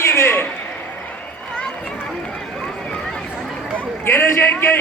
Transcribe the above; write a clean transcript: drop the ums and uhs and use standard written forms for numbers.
Gibi. Gelecek.